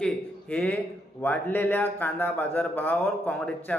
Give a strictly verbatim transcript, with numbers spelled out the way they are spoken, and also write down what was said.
हे वाढलेल्या कांदा बाजारभावावर काँग्रेसच्या.